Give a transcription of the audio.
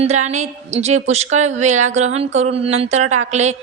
इंद्राने जे पुष्कळ वेळा ग्रहण करून नंतर टाकले.